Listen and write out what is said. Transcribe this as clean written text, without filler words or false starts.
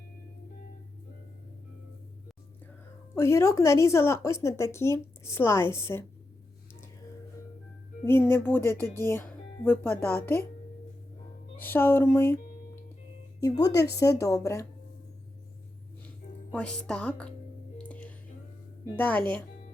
Огірок нарізала ось на такі слайси. Він не буде тоді випадати з шаурми, і буде все добре. Ось так. Далі.